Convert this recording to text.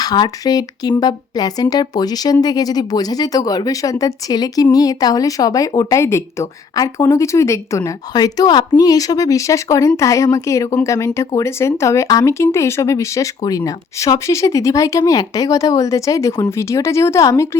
Heart rate কিংবা প্ল্যাসেন্টার position দেখে যদি বোঝা যেত গর্ভের সন্তান ছেলে কি মেয়ে, তাহলে সবাই ওটাই দেখতো, আর কোনো কিছুই দেখতো না। হয়তো আপনি এসবে বিশ্বাস করেন তাই আমাকে এরকম কমেন্টটা করেছেন, তবে আমি কিন্তু এসবে বিশ্বাস করি না। সবশেষে দিদিভাইকে আমি একটাই কথা বলতে চাই, দেখুন ভিডিওটা যেহেতু আমি